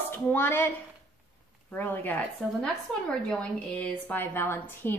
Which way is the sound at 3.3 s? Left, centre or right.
Centre.